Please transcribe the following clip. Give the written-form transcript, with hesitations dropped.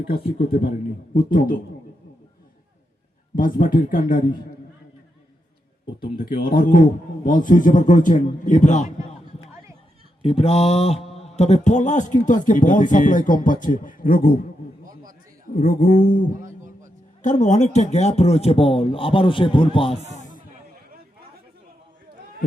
কাজটি করতে পারেনি। উত্তম মাঝমাঠের কান্ডারি। উত্তম থেকে অর্ক বল সুইচ ওভার করেছেন ইব্রা, ইব্রা। তবে পলাশ কিন্তু আজকে বল সাপ্লাই কম পাচ্ছে। রঘু, রঘু, কারণ অনেকটা গ্যাপ রয়েছে বল, আবারও সে ভুল পাস।